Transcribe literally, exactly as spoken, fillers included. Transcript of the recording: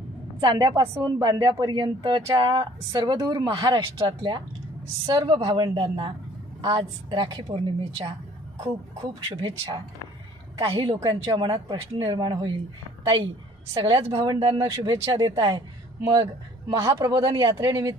चांद्यापासून बांद्यापर्यंतच्या सर्वदूर महाराष्ट्रातल्या सर्व भावंडांना आज राखी पौर्णिमेच्या खूप खूप शुभेच्छा. काही लोकांच्या मनात प्रश्न निर्माण होईल, ताई सगळ्याच भावंडांना शुभेच्छा देत आहे, मग महाप्रबोधन यात्रेनिमित्त.